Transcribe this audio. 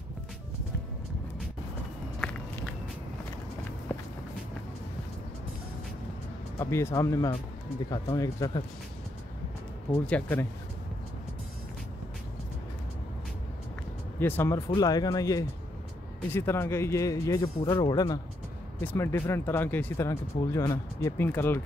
अब ये सामने मैं आपको दिखाता हूँ एक दरख्त, फूल चेक करें। ये समर फुल आएगा ना, ये इसी तरह के ये जो पूरा रोड है ना, इसमें डिफरेंट तरह के इसी तरह के फूल जो है ना, ये पिंक कलर।